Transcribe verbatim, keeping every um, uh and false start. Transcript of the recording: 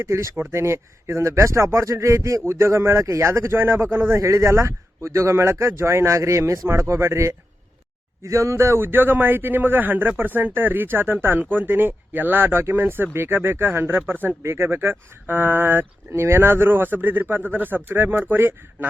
ತಿಳಿಸ್ಕೊಡ್ತೇನೆ. ಇದೊಂದು best opportunity ಐತಿ. ಉದ್ಯೋಗ ಮೇಳಕ್ಕೆ ಯಾವ್ದಕ್ಕೆ ಜಾಯ್ನ್ ಆಗ್ಬೇಕು ಅನ್ನೋದನ್ನ ಹೇಳಿದೆ ಅಲ್ಲ, ಉದ್ಯೋಗ ಮೇಳಕ್ಕೆ ಜಾಯ್ನ್ ಆಗ್ರಿ, ಮಿಸ್ ಮಾಡ್ಕೋಬೇಡ್ರಿ. ಇದೊಂದು ಉದ್ಯೋಗ ಮಾಹಿತಿ ನಿಮಗೆ hundred percent reach ಆತಂತ ಅನ್ಕೊಂತೀನಿ. ಎಲ್ಲ ಡಾಕ್ಯುಮೆಂಟ್ಸ್ ಬೇಕಾ ಬೇಕಾ, ಹಂಡ್ರೆಡ್ ಪರ್ಸೆಂಟ್ ಬೇಕೇ ಬೇಕಾ. ನೀವೇನಾದರೂ ಹೊಸಬ್ರಿದ್ರಿಪ್ಪ ಅಂತಂದ್ರೆ ಸಬ್ಸ್ಕ್ರೈಬ್ ಮಾಡ್ಕೊರಿ.